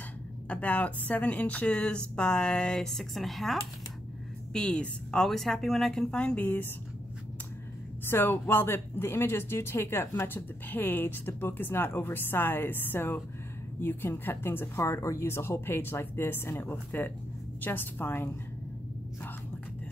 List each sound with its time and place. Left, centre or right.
0.5 s speech: left; by 3.5 s centre
4.5 s speech: centre
6.0 s speech: left
8.1 s speech: left
14.8 s a woman's voice: left